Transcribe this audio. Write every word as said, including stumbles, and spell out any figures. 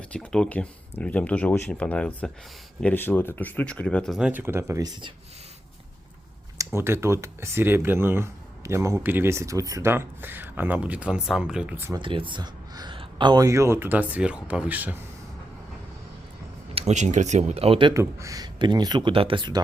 В ТикТоке. Людям тоже очень понравился. Я решил вот эту штучку, ребята, знаете, куда повесить? Вот эту вот серебряную я могу перевесить вот сюда. Она будет в ансамбле вот тут смотреться. А ее вот туда сверху повыше. Очень красиво будет. А вот эту перенесу куда-то сюда.